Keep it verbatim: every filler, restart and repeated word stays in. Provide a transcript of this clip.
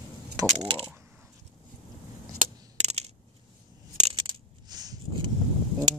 But whoa.